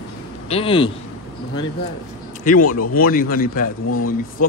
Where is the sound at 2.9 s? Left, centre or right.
Left.